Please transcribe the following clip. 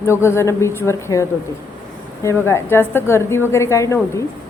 दोघं जण बीचवर खेळत होते. हे बघा, जास्त गर्दी वगैरे काही नव्हती.